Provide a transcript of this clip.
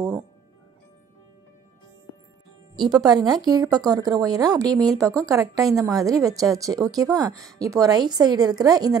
இப்போ பாருங்கள், கீழ் பக்கம் இருக்கிற ஒயரை அப்படியே மேல் பக்கம் கரெக்டாக இந்த மாதிரி வச்சாச்சு. ஓகேவா? இப்போ ரைட் சைடு இருக்கிற இந்த